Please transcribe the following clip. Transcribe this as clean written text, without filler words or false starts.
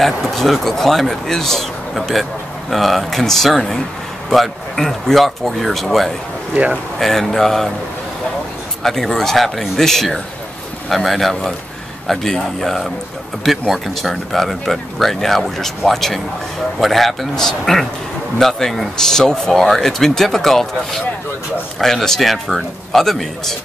That the political climate is a bit concerning, but we are 4 years away. Yeah. And I think if it was happening this year, I'd be a bit more concerned about it. But right now we're just watching what happens. Nothing so far. It's been difficult, I understand, for other meets.